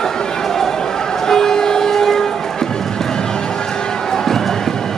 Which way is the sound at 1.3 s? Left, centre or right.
Centre.